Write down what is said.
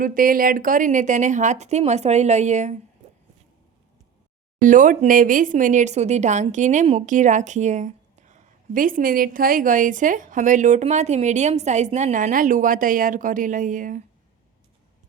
તેલ એડ કરીને તેને હાથથી મસળી લઈએ. લોટને 20 મિનિટ સુધી ઢાંકીને મૂકી રાખીએ. 20 મિનિટ થઈ ગઈ છે. હવે લોટમાંથી મીડિયમ સાઇઝના નાના લુવા તૈયાર કરી લઈએ.